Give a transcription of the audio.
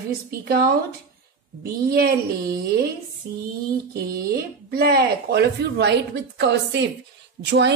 You speak out. B-L-A-C-K, black. All of you write with cursive. Join.